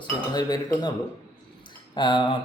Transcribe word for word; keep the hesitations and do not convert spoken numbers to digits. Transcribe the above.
Soup എന്നൊരു പേരിട്ടെന്നേ ഉള്ളൂ.